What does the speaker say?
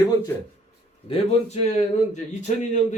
네 번째는 이제 2002년도.